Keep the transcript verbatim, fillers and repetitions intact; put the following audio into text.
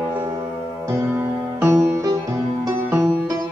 (no speech)